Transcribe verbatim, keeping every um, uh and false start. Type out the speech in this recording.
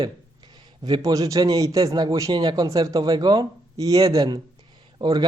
Wypożyczenie i test nagłośnienia koncertowego jeden.